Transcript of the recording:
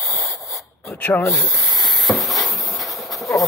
The challenge.